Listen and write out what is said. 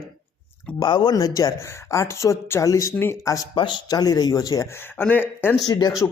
52,840ની આસપાસ ચાલી રહ્યો છે અને એનસીડેક્સ.